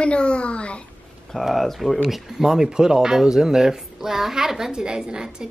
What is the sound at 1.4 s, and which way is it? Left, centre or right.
A child's voice, centre.